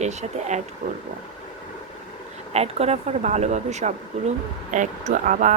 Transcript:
এর সাথে অ্যাড করব। অ্যাড করার পর ভালোভাবে সবগুলো একটু আবার।